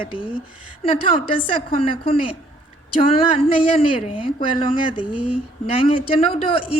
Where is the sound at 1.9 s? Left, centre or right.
Centre.